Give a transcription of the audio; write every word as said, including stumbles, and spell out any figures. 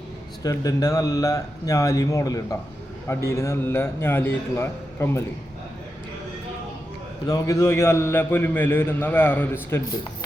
സ്റ്റഡിന്റെ നല്ല ഞാലി മോഡൽ ഉണ്ടാവും. അടിയിൽ നല്ല ഞാലിയായിട്ടുള്ള കമ്മൽ. ഇത് നമുക്കിത് നോക്കി നല്ല പൊലിമയിൽ വരുന്ന വേറൊരു സ്റ്റഡ്.